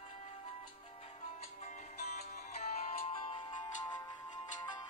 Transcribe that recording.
(no speech)